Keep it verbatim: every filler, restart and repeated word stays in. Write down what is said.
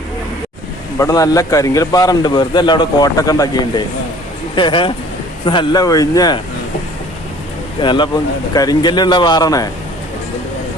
ഇവിടെ നല്ല കരിങ്കൽ പാറുണ്ട്. വെറുതെ അല്ല അവിടെ കോട്ടൊക്കെ ഉണ്ടാക്കിയിട്ടുണ്ട്. നല്ല ഒഴിഞ്ഞ നല്ല കരിങ്കല്ലുള്ള പാറാണേ.